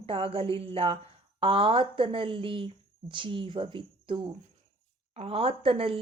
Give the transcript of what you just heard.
ಉಂಟಾಗಲಿಲ್ಲ. ಆತನಲ್ಲಿ ಜೀವವಿತ್ತು. ಆತನಲ್ಲಿ.